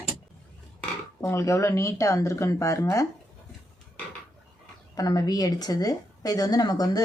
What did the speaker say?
உங்களுக்கு எவ்வளோ நீட்டாக வந்திருக்குன்னு பாருங்கள். இப்போ நம்ம வி அடித்தது. இப்போ இது வந்து நமக்கு வந்து